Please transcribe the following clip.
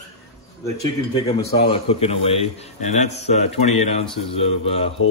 The chicken tikka masala cooking away, and that's 28 ounces of whole.